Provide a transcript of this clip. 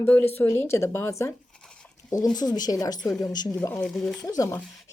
Böyle söyleyince de bazen olumsuz bir şeyler söylüyormuşum gibi algılıyorsunuz ama.